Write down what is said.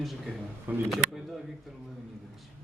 ЖКГ. Фамилия. Чапайда Віктор Леонідович.